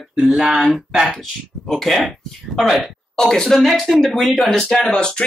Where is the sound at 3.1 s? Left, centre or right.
Centre.